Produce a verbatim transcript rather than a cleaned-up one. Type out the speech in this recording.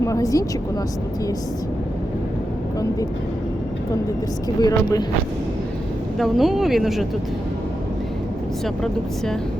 Магазинчик у нас тут є. Конди... Кондитерські вироби. Давно він уже тут. Тут вся продукція.